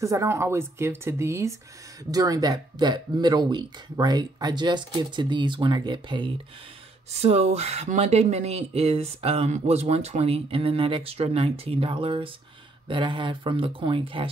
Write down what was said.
Because I don't always give to these during that middle week, right? I just give to these when I get paid. So Monday Mini is was $120, and then that extra $19 that I had from the CoinCash.